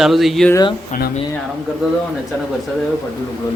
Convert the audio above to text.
ચાલુ થઈ ગયો છે અને અમે આરામ કરતો હતો અને અચાનક વરસાદ આવ્યો, પટુ લુગડો.